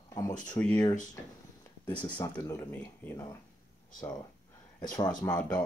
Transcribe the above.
Almost 2 years, this is something new to me, you know. So as far as my adult